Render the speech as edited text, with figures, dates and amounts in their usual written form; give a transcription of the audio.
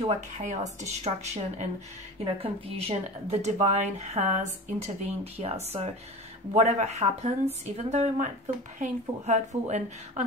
Pure chaos, destruction, and, you know, confusion. The divine has intervened here. So whatever happens, even though it might feel painful, hurtful, and